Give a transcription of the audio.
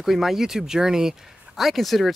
My YouTube journey, I consider it